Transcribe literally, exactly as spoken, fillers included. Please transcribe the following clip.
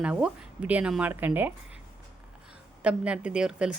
ನಾವು ವಿಡಿಯೋನ ಮಾಡ್ಕೊಂಡೆ. ತಂಪಿನಾರತಿ ದೇವ್ರಿಗೆ ಸಲ್ಲಿಸ್.